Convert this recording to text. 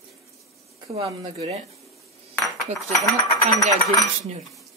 Kıvamına göre bakacağız ama tam geleceğini düşünüyorum.